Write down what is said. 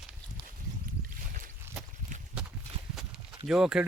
જો ખેડૂત.